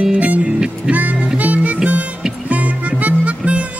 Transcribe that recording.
(no speech)